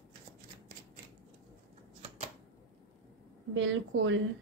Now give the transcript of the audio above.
बिल्कुल।